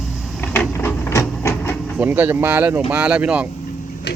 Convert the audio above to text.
ฝนก็จะมาแล้วหนูมาแล้วพี่น้อง